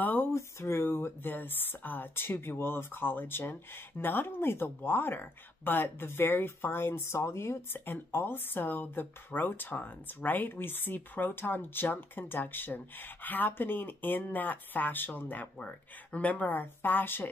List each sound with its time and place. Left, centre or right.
0.0 s a sound: left
0.3 s speech: left
7.8 s speech: left